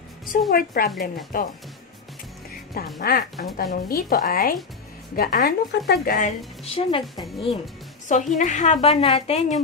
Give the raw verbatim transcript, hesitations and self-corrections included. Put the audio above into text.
So, word problem na to. Tama. Ang tanong dito ay, gaano katagal siya nagtanim? So, hinahaba natin yung